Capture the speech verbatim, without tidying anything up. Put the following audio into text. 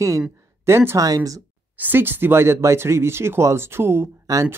Then times six divided by three, which equals two, and